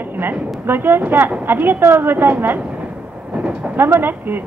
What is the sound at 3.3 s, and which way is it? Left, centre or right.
Vehicle, right.